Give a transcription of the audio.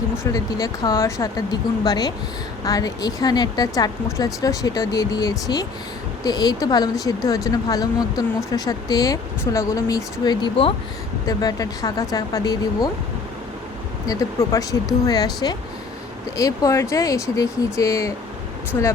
মশলাটা দিলে খাওয়ার স্বাদটা দ্বিগুণ বাড়ে। আর এখানে একটা চাট মশলা ছিল, সেটাও দিয়ে দিয়েছি। তো এই তো ভালো মতো সিদ্ধ হওয়ার জন্য ভালো মতন মশলার সাথে ছোলাগুলো মিক্সড করে দিব। তারপর একটা ঢাকা চাপা দিয়ে দিব যাতে প্রপার সিদ্ধ হয়ে আসে। তো এই পর্যায়ে এসে দেখি যে ছোলা।